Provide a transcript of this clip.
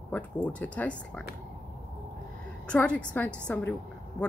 what water tastes like. Try to explain to somebody what